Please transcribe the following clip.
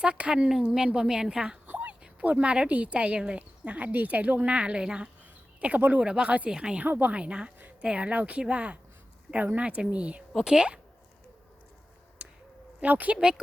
สักคันหนึ่งแมนบ่แมนค่ะโอ้ยพูดมาแล้วดีใจยังเลยนะคะ ดีใจล่วงหน้าเลยนะคะ แต่ก็บ่รู้หรอกว่าเขาสิให้เฮาบ่ให้นะแต่เราคิดว่า เราน่าจะมี โอเค เราคิดไว้